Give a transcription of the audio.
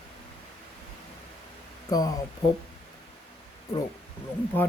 ก็พบ กรุหลวงพ่อ